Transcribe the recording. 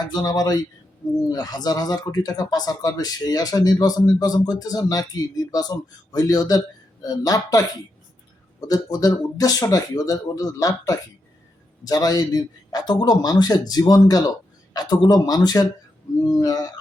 একজন আবার ওই হাজার হাজার কোটি টাকা পাচার করবে সেই আশায় নির্বাচন নির্বাচন করতেছেন নাকি? নির্বাচন হইলে ওদের লাভটা কি? ওদের ওদের উদ্দেশ্যটা কি? ওদের ওদের লাভটা কি? যারা এই এতগুলো মানুষের জীবন গেল, এতগুলো মানুষের।